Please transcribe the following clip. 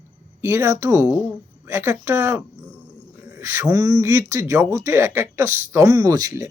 এরা তো এক একটা সঙ্গীত জগতে এক একটা স্তম্ভ ছিলেন।